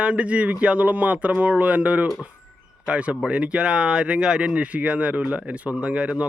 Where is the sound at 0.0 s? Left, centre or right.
Right.